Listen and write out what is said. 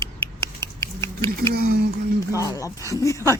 പിടിക്കടാ. കള്ളപ്പന്നി.